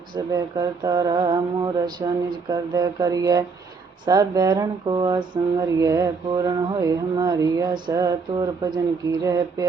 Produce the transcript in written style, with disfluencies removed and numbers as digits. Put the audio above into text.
सभै करतारा। मो रच्छा निज कर दै करियै, सब बैरन को आज संघरियै। पूरन होए हमारी आसा, तोर भजन की रहै प्यासा।